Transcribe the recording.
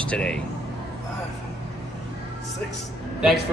Today. 5, 6. Thanks for